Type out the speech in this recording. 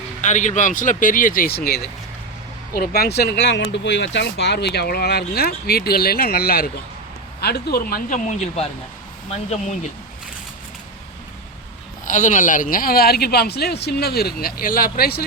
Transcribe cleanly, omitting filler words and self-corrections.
அருகில் பாம்ஸில் பெரிய சைஸுங்க இது. ஒரு ஃபங்க்ஷனுக்கெல்லாம் கொண்டு போய் வச்சாலும் பார்வைக்கு அவ்வளோ அழகாக இருக்குங்க. வீட்டுகள்லாம் நல்லா இருக்கும். அடுத்து ஒரு மஞ்சள் மூங்கில் பாருங்கள். மஞ்சள் மூங்கில் அது நல்லா இருக்குங்க. அந்த அருகில் பாம்ஸ்லேயே சின்னது இருக்குங்க. எல்லா ப்ரைஸ்லையும்.